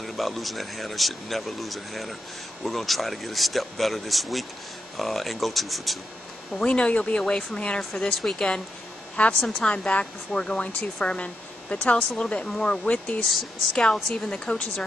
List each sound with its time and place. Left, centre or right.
0.0 s speech: centre
6.6 s speech: left
9.1 s speech: left
12.3 s speech: centre
12.9 s speech: left
13.9 s speech: centre
14.3 s speech: left